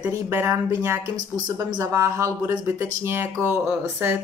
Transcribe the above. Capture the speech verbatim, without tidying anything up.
Který beran by nějakým způsobem zaváhal, bude zbytečně jako se